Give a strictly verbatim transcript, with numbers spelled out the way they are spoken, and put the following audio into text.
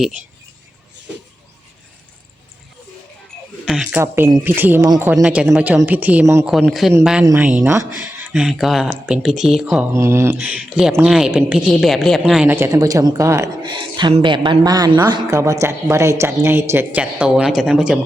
อ่ะก็เป็นพิธีมงคลนะจ๊ะท่านผู้ชมพิธีมงคลขึ้นบ้านใหม่เนาะอ่ะก็เป็นพิธีของ เรียบง่าย เป็นพิธีแบบเรียบง่ายเนาะจ๊ะท่านผู้ชมก็ทำแบบบ้านๆเนาะก็บ่จัดบ่ได้จัดใหญ่จัดจัดโตเนาะจ๊ะท่านผู้ชม